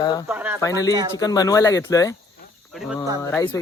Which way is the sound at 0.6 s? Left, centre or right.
Centre.